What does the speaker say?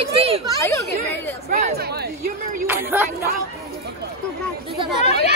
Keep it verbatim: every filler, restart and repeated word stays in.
I gonna get married. Bro, you remember you wanted that out? Does that matter?